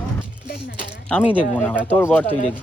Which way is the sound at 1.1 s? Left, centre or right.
Centre.